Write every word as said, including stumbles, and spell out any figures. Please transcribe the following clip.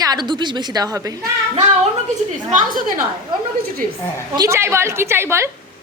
আরো দু পিস বেশি দেওয়া হবে। না, অন্য কিছু টিপস, মাংসতে নয়, অন্য কিছু টিপস। কি চাই বল, কি চাই বল?